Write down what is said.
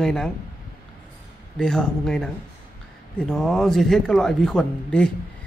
Ngày nắng, để hở một ngày nắng để nó diệt hết các loại vi khuẩn đi.